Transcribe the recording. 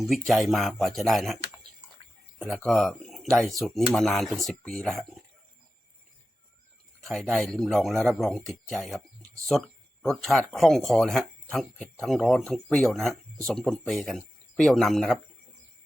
วิจัยมากว่าจะได้นะฮะ แล้วก็ได้สูตรนี้มานานเป็น10 ปีแล้วฮะ ใครได้ลิ้มลองแล้วรับรองติดใจครับสดรสชาติคล่องคอเลยฮะทั้งเผ็ดทั้งร้อนทั้งเปรี้ยวนะฮะผสมปนเปกันเปรี้ยวนำนะครับ